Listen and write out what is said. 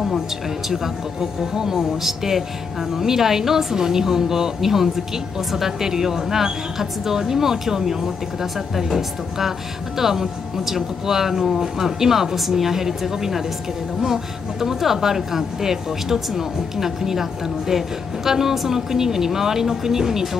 問、中学校、高校訪問をして、未来のその日本語、日本好きを育てるような活動にも興味を持ってくださったりですとか、あとはもちろんここは今はボスニア・ヘルツェゴビナですけれども、もともとはバルカンってこう一つの大きな国だったので、他のその国々、周りの国々と。